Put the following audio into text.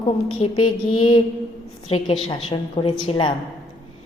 ক্ষেপে গিয়ে স্ত্রীকে শাসন করেছিলাম।